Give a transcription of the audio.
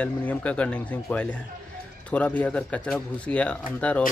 aluminium का condensing coil है, थोड़ा भी अगर कचरा घुस गया अंदर और